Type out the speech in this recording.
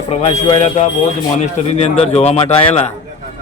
પ્રવાસીઓ આવેલા હતા, બૌદ્ધ મોનેસ્ટરીની અંદર જોવા માટે આવેલા.